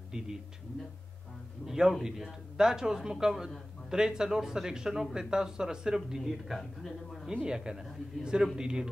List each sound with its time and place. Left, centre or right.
0.1 s speech: centre
1.7 s speech: centre
6.8 s speech: centre
7.4 s speech: centre